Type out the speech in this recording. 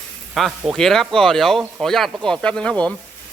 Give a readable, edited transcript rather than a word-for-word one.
อ่ะโอเคนะครับก็เดี๋ยวขออนุญาตประกอบแป๊บนึงครับผม